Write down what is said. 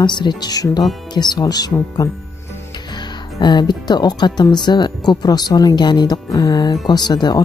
Srecha shundoq kesib olish mumkin. Bitta ovqatimizni ko'proq solingan edi kosada.